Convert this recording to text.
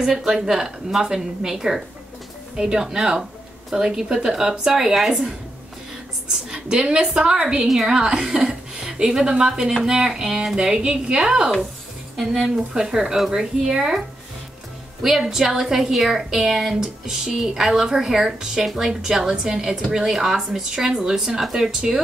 Is it like the muffin maker? I don't know. But like you put the up, sorry guys. Didn't miss Sahara being here, huh? You put the muffin in there and there you go. And then we'll put her over here. We have Jellica here, and I love her hair. It's shaped like gelatin. It's really awesome. It's translucent up there too.